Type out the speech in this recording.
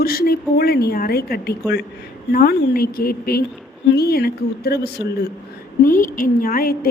புருஷனைப்போல நீ அரைக்கட்டிக்கொள். நான் உன்னைக் கேட்பேன், நீ எனக்கு உத்தரவு சொல்லு. நீ என் நியாயத்தை.